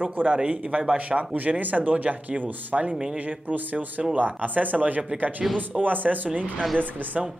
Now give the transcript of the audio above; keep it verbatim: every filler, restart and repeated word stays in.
Procurar aí e vai baixar o gerenciador de arquivos File Manager para o seu celular. Acesse a loja de aplicativos ou acesse o link na descrição.